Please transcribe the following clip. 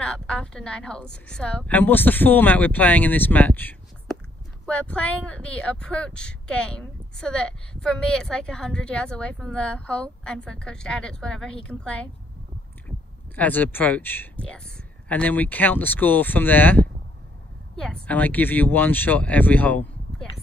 Up after 9 holes, so. And what's the format we're playing in this match? We're playing the approach game, so that for me it's like 100 yards away from the hole, and for Coach Dad it's whatever he can play. As an approach? Yes. And then we count the score from there? Yes. And I give you one shot every hole? Yes.